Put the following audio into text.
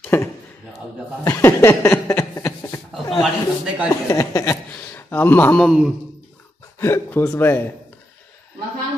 अब मामा खुश भए।